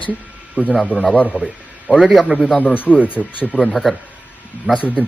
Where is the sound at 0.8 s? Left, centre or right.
Left.